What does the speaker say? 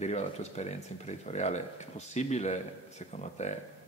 Deriva dalla tua esperienza imprenditoriale, è possibile, secondo te,